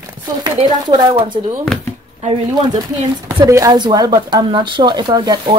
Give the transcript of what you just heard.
So today that's what I want to do. I really want to paint today as well, but I'm not sure if I'll get all